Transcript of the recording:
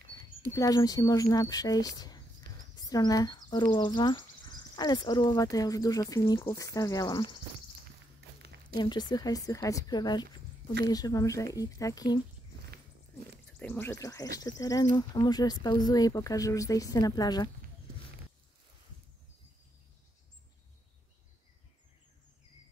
I plażą się można przejść w stronę Orłowa, ale z Orłowa to ja już dużo filmików wstawiałam. Nie wiem, czy słychać, podejrzewam, że i ptaki. Tutaj może trochę jeszcze terenu, a może spauzuję i pokażę już zejście na plażę.